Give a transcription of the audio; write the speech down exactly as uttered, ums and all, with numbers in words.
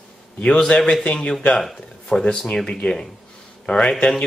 Use everything you've got for this new beginning. All right, then you.